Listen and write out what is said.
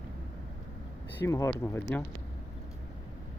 Всім гарного дня.